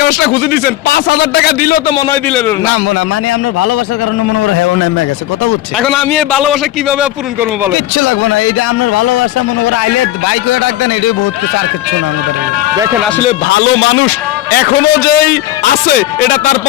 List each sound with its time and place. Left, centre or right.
0.0 s a man's voice: left
1.9 s a man's voice: centre
4.4 s a man's voice: left
5.8 s a man's voice: centre
7.9 s a man's voice: left
12.7 s speech: centre
13.5 s a man's voice: left